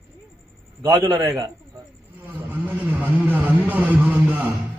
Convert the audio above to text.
గాజుల రేగ. పండుగని రంగరంగ వైభవంగా.